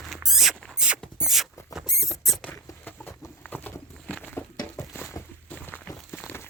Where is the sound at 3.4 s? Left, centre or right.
Left.